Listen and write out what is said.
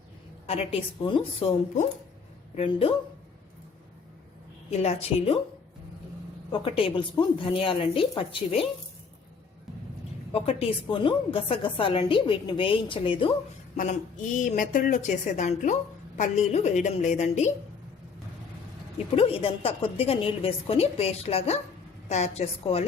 అర tea spoon సోంపు, 2 ఇలాచీలు, 1 table spoon ధనియాలండి పచ్చివే, 1 tea spoon గసగసాలండి. వీటిని వేయించలేదు, మనం ఈ మెథడ్లో చేసే దాంట్లో పల్లీలు వేయడం లేదండి. ఇప్పుడు ఇదంతా కొద్దిగా నీళ్లు వేసుకొని పేస్ట్ లాగా తయారు చేసుకోవాలి.